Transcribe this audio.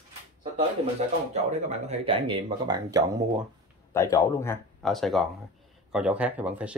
Sắp tới thì mình sẽ có một chỗ để các bạn có thể trải nghiệm và các bạn chọn mua tại chỗ luôn ha, ở Sài Gòn. Còn chỗ khác thì vẫn phải ship.